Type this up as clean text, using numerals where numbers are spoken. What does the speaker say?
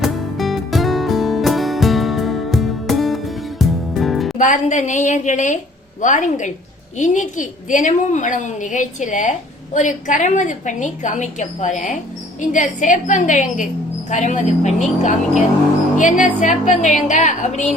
பார்ந்த நேயர்களே வாருங்கள். இன்னைக்கு தினமும் மனமும் நிகழ்ச்சியில ஒரு கரமது பண்ணி காமிக்க போறேன். இந்த சேப்பங்கிழங்கு கரமது பண்ணி காமிக்க, என்ன சேப்பங்கிழங்கா அப்படின்னு.